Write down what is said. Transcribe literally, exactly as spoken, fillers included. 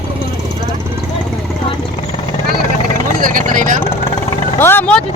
ও মসজিদ।